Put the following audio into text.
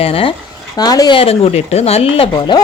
നാളികേരം കൂടിയിട്ട് നല്ല പോലെ.